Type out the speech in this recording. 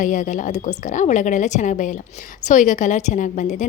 ಆಗಲ್ಲ, ಅದಕ್ಕೋಸ್ಕರ ಒಳಗಡೆ ಎಲ್ಲ ಚೆನ್ನಾಗಿ ಬೇಯಲ್ಲ. ಸೊ ಈಗ ಕಲರ್ ಚೆನ್ನಾಗಿ ಬಂದಿದೆ.